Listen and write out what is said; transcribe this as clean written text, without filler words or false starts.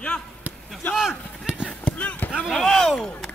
Ja! Ja! Bravo!